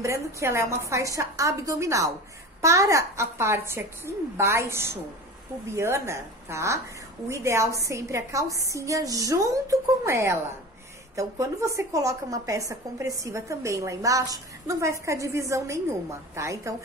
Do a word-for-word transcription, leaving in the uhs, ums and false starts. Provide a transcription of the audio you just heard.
Lembrando que ela é uma faixa abdominal. Para a parte aqui embaixo, pubiana, tá? O ideal sempre é a calcinha junto com ela. Então, quando você coloca uma peça compressiva também lá embaixo, não vai ficar divisão nenhuma, tá? Então,